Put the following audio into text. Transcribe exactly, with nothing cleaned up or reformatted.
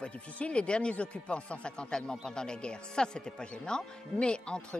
Pas difficile, les derniers occupants, cent cinquante Allemands pendant la guerre, ça c'était pas gênant, mais entre